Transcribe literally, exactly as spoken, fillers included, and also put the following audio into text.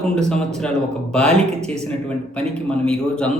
పదకొండు సంవత్సరాలు ఒక బాలిక చేసినటువంటి పనికి మనం ఈరోజు.